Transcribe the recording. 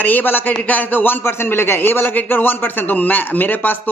ये वाला credit card है तो 1% मिलेगा, ये वाला क्रेडिट कार्ड 1%। तो मैं मेरे पास तो।